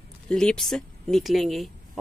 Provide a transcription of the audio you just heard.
Lips निकलेंगे।